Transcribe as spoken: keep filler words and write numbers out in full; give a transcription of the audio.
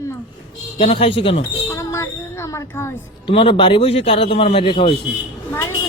না। কেন খাইছো কেন? আমার মার জন্য আমার খাওয়া হয়েছে। তোমার বাড়ি বসে কারা তোমার মারিয়ে খাওয়াইছে? বাড়ি।